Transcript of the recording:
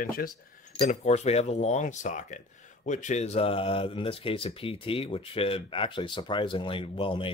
Inches. Then, of course, we have the long socket, which is, in this case, a PT, which actually surprisingly well made.